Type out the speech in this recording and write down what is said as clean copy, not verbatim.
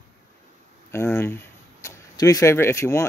Do me a favor, if you want.